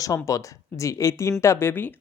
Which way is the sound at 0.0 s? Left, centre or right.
Left.